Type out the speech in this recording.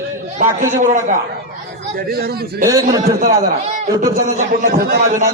बाकीचे बोलू नका. एक मिनिट फिरता जरा. युट्यूब चॅनलचा पूर्ण फिरताना विनंती.